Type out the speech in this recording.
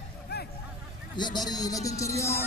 Ya, dari Legend Ceria.